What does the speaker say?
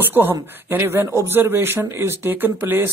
उसको हम यानी when observation is taken place।